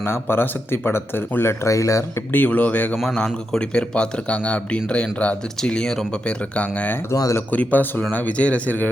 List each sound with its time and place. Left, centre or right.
0.0 s speech: left
1.6 s speech: left
2.3 s speech: left
3.0 s speech: centre
7.1 s speech: left
7.5 s speech: left